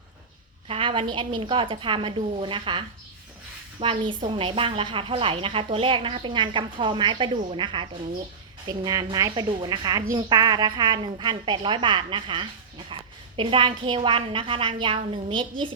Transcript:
ค่ะวันนี้แอดมินก็จะพามาดูนะคะ ว่ามีทรงไหนบ้างราคาเท่าไหร่นะคะ ตัวแรกนะคะเป็นงานกำคอไม้ประดู่นะคะ ตัวนี้เป็นงานไม้ประดู่นะคะ ยิงปลาราคา 1,800 บาทนะคะนะคะ เป็นราง K1 นะคะ รางยาว1เมตร